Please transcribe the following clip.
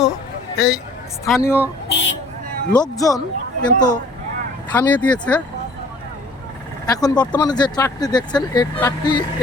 এই স্থানীয় লোকজন কিন্তু থামিয়ে দিয়েছে। এখন বর্তমানে যে ট্রাকটি দেখছেন, এই ট্রাকটি।